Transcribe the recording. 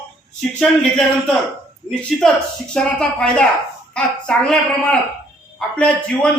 शिक्षण घेतल्यानंतर निश्चितच शिक्षणाचा फायदा हा चांगल्या प्रमाणात आपल्या जीवन.